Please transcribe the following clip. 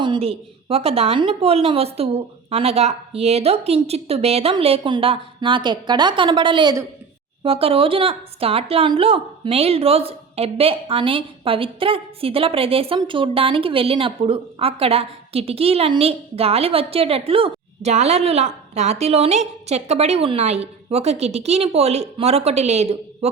ఉంది. ఒక దానిని పోలిన వస్తువు అనగా ఏదో కించిత్తు భేదం లేకుండా నాకెక్కడా కనబడలేదు. ఒక రోజున స్కాట్లాండ్లో మెయిల్ రోజ్ ఎబ్బే అనే పవిత్ర శిథిల ప్రదేశం చూడ్డానికి వెళ్ళినప్పుడు అక్కడ కిటికీలన్నీ గాలి వచ్చేటట్లు జాలర్లులా రాతిలోనే చెక్కబడి ఉన్నాయి. ఒక కిటికీని పోలి మరొకటి లేదు.